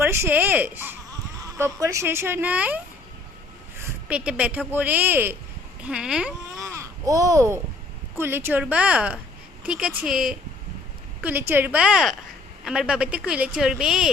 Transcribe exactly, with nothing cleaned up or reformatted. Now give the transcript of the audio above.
করে শেষ? পপ করে শেষ হয় নাই? পেটে ব্যথা করে? হ্যাঁ, ও কুলে চড়বা? ঠিক আছে, কুলে চড়বা। আমার বাবা তো কুলে চড়বে।